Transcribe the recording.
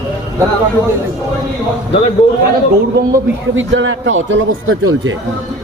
দাদা, গৌড়বঙ্গ বিশ্ববিদ্যালয়ে একটা অচল অবস্থা চলছে।